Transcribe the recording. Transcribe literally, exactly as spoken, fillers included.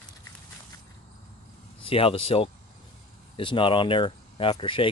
See how the silk is not on there after shaking?